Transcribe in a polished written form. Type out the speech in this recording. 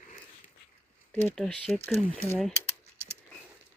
Tiêu cho xe cưng thế này.